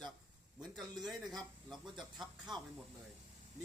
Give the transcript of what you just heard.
เหมือนจะเลื้อยนะครับ เราก็จะทับข้าวไปหมดเลย